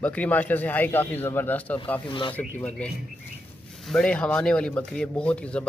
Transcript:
बकरी माशाल्लाह से हाई काफ़ी ज़बरदस्त और काफ़ी मुनासिब कीमत में बड़े हवाने वाली बकरी है, बहुत ही ज़बरदस्त।